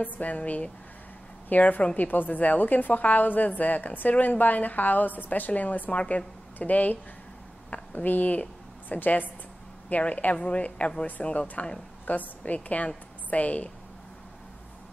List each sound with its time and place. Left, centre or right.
0.0 s a woman's voice: left
10.3 s a woman's voice: left